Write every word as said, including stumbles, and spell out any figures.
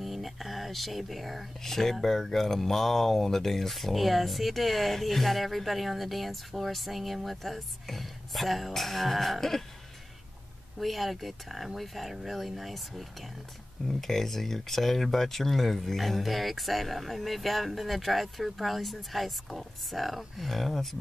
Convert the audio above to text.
Uh, Shea Bear. Shea Bear got them all on the dance floor. Yes, he did. He got everybody on the dance floor singing with us. So um, we had a good time. We've had a really nice weekend. Okay, so you're excited about your movie. huh? I'm very excited about my movie. I haven't been to the drive-through probably since high school, so. Well, that's